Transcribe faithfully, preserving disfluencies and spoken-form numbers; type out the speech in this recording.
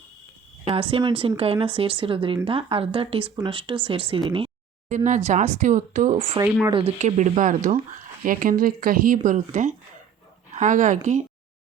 ಹಸಿಮೆಣಸಿನ್ಕಾಯಿನ ಸೇರಿಸಿರೋದ್ರಿಂದ ಅರ್ಧ ಟೀ ಸ್ಪೂನಷ್ಟು ಸೇರಿಸಿದ್ದೀನಿ. ಇದನ್ನು ಜಾಸ್ತಿ ಹೊತ್ತು ಫ್ರೈ ಮಾಡೋದಕ್ಕೆ ಬಿಡಬಾರ್ದು, ಯಾಕೆಂದರೆ ಕಹಿ ಬರುತ್ತೆ. ಹಾಗಾಗಿ.